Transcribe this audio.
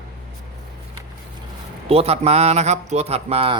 ตัวถัดมานะครับ ตัวถัดมา